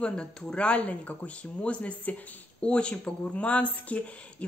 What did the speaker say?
Натурально, никакой химозности, очень по-гурмански. И